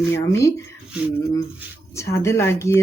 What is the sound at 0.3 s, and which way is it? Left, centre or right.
Speech, centre.